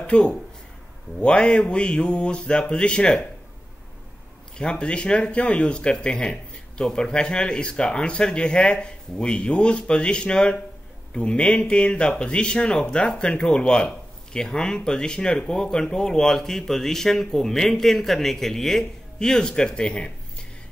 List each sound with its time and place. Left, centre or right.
0.0 s speech: centre
4.6 s speech: centre